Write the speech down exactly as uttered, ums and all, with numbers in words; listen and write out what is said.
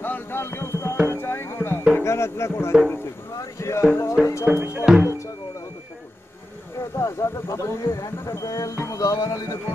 ढाल ढाल के उस्ताद चाही घोड़ा। चंगा नचना घोड़ा जी बच्चे। बहुत अच्छा, बहुत अच्छा घोड़ा। ये तो साडे। मुजावर वाली।